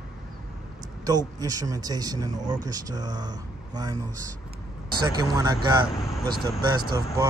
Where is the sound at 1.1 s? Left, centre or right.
Centre.